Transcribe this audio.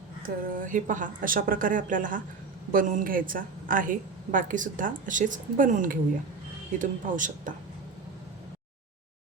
तर हे पहा, अशा प्रकारे आपल्याला हा बनवून घ्यायचा आहे. बाकीसुद्धा असेच बनवून घेऊया. हे तुम्ही पाहू शकता.